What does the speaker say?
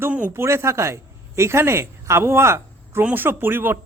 একদম উপরে থাকায় এখানে আবহাওয়া ক্রমশ পরিবর্তন।